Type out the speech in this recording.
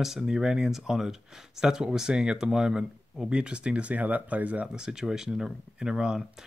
And the Iranians honored. So that's what we're seeing at the moment. It'll be interesting to see how that plays out, the situation in Iran.